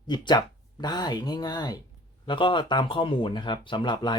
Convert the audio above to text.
หยิบจับได้ง่ายๆ แล้วก็ตามข้อมูลนะครับสำหรับลาย